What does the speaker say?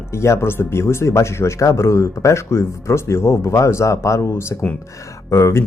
Я просто бігаю собі, бачу чувачка, беру ППшку і просто його вбиваю за пару секунд. Він